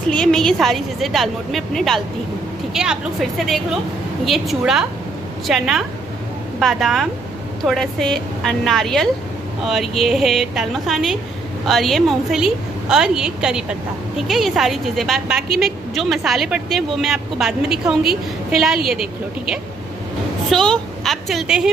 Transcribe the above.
इसलिए मैं ये सारी चीज़ें दालमोट में अपने डालती हूँ, ठीक है। आप लोग फिर से देख लो, ये चूड़ा, चना, बादाम, थोड़ा से नारियल, और ये है ताल मखाने, और ये मूंगफली, और ये करी पत्ता, ठीक है। ये सारी चीज़ें। बाकी मैं जो मसाले पड़ते हैं वो मैं आपको बाद में दिखाऊंगी, फ़िलहाल ये देख लो, ठीक है। सो अब चलते हैं।